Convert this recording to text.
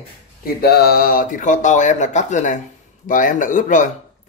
Thịt kho tàu em đã cắt rồi này và em đã ướp rồi.